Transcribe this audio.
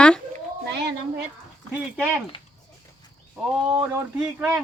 ไหนอะน้องเพชร พี่แกล้ง โอ้ โดนพี่แกล้ง